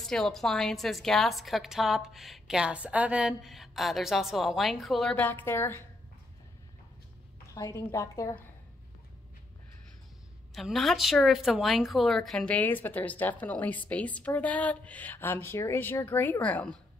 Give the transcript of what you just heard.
Steel appliances, gas cooktop, gas oven. There's also a wine cooler back there, hiding back there. I'm not sure if the wine cooler conveys, but there's definitely space for that. Here is your great room.